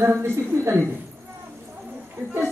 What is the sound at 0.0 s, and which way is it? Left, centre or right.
Speech, right.